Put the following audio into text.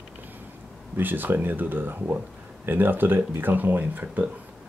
which is quite near to the wart. And then after that, it becomes more infected.